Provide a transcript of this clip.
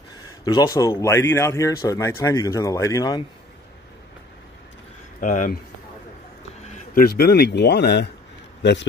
There's also lighting out here, so at nighttime you can turn the lighting on. There's been an iguana that's